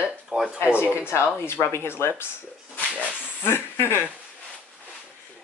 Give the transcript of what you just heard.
Oh, I totally love As you can it. tell, he's rubbing his lips. Yes. Yes.